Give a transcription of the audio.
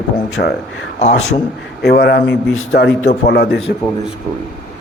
পৌঁছায়। আসুন এবার আমি বিস্তারিত ফলাদেশে প্রবেশ করি।